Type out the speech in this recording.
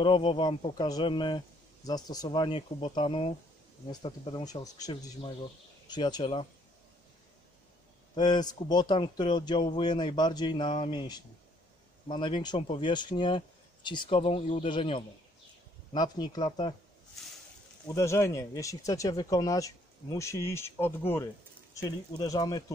Wam pokażemy zastosowanie kubotanu. Niestety będę musiał skrzywdzić mojego przyjaciela. To jest kubotan, który oddziałuje najbardziej na mięśnie. Ma największą powierzchnię wciskową i uderzeniową. Napnij klatę. Uderzenie, jeśli chcecie wykonać, musi iść od góry, czyli uderzamy tu.